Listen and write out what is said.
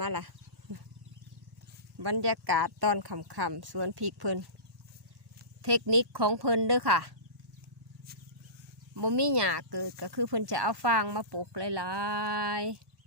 มาล่ะ บรรยากาศตอนค่ำๆสวนพริกเพิ่น เทคนิคของเพิ่นเด้อค่ะ บ่มีหญ้าเกิดก็คือเพิ่นจะเอาฟางมาปกหลายๆ